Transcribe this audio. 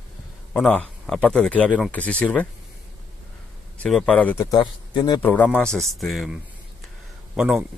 Bueno, aparte de que ya vieron que sí sirve, sirve para detectar. Tiene programas, bueno,